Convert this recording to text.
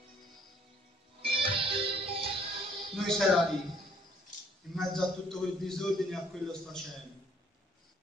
Noi s'era lì, in mezzo a tutto quel disordine e a quello sfacelo.